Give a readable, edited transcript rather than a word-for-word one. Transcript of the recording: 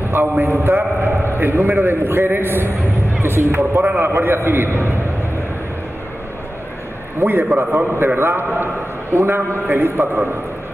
Aumentar el número de mujeres que se incorporan a la Guardia Civil. Muy de corazón, de verdad, una feliz patrona.